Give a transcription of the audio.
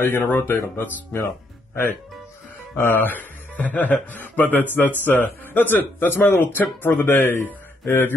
Are you going to rotate them? That's, you know, hey. But that's it. That's my little tip for the day. If you